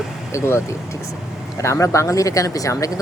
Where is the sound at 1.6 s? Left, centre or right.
Left.